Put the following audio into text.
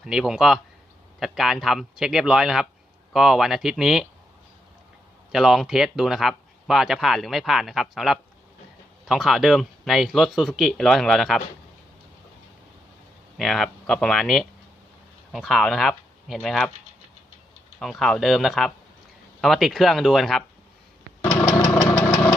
อันนี้ผมก็ จัดการทำเช็คเรียบร้อยนะครับ ก็วันอาทิตย์นี้ จะลอง test ดูนะครับ ว่าจะผ่านหรือไม่ผ่านนะครับสำหรับ ทองขาวเดิมในรถซูซูกิ100ของเรานะครับ เนี่ยครับ ก็ประมาณนี้ ทองขาวนะครับ เห็นไหมครับ ทองขาวเดิมนะครับ เรามาติดเครื่องดูกันครับ